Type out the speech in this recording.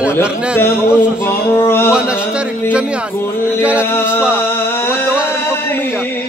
برنامج وأسس، ونشترك جميعا رجالات الإصلاح والدوائر الحكومية.